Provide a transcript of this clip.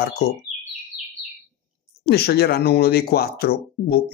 Ne sceglieranno uno dei quattro. Boh.